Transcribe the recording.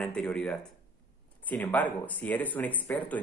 Anterioridad. Sin embargo, si eres un experto en